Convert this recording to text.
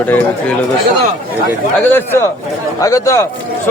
টাকা বিক্রি হলো দর্শক, এই দেখুন। আগে 150, আগে তো।